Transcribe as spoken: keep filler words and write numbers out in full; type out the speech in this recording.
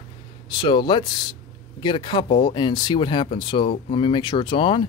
So let's get a couple and see what happens. So let me make sure it's on.